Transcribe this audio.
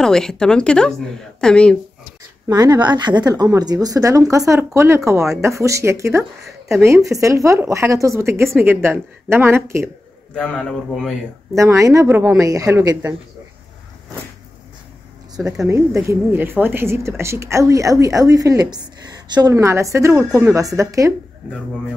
واحد. تمام كده؟ بإذن الله. تمام. معانا بقى الحاجات القمر دي، بصوا ده لون كسر كل القواعد، ده فوشيا كده، تمام، في silver، وحاجه تظبط الجسم جدا. ده معانا بكام؟ ده معانا ب 400. ده معانا ب 400. حلو جدا. بصوا ده كمان، ده جميل. الفواتح دي بتبقى شيك قوي قوي قوي في اللبس، شغل من على الصدر والكم بس. ده بكام؟ ده 400.